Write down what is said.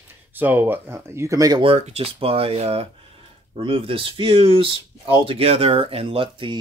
So you can make it work just by remove this fuse altogether and let the